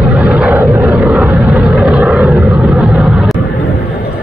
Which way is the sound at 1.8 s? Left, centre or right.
Right.